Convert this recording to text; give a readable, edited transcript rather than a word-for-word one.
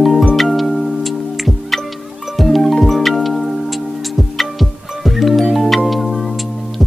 (no speech)